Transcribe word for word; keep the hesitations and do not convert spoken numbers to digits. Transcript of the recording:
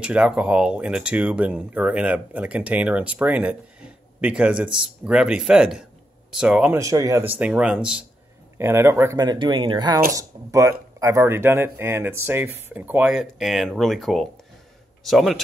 Alcohol in a tube and or in a, in a container and spraying it because it's gravity fed. So I'm gonna show you how this thing runs, and I don't recommend it doing in your house, but I've already done it and it's safe and quiet and really cool. So I'm gonna